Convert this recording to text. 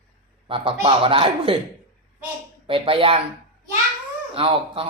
ปลาปักเป้าก็ได้เว้ย เป็ด เป็ดไปยัง ยัง เอาเข้า